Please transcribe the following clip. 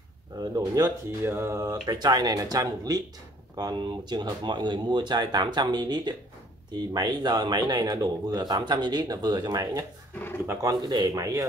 Đổ nhớt thì cái chai này là chai 1 lít, còn một trường hợp mọi người mua chai 800 ml ấy, thì máy giờ máy này là đổ vừa 800 ml là vừa cho máy nhé. Thì bà con cứ để máy.